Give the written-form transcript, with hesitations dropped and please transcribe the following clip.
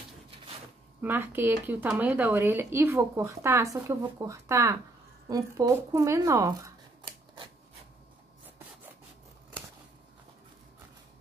Marquei aqui o tamanho da orelha e vou cortar, só que eu vou cortar um pouco menor.